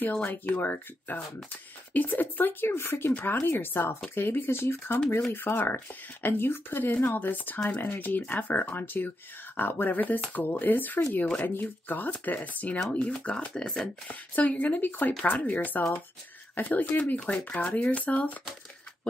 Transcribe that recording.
Feel like you are, it's like you're freaking proud of yourself, okay? Because you've come really far and you've put in all this time, energy, and effort onto whatever this goal is for you. And you've got this, you know, you've got this. And so you're going to be quite proud of yourself. I feel like you're going to be quite proud of yourself.